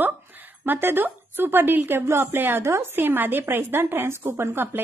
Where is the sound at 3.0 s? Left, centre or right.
Right.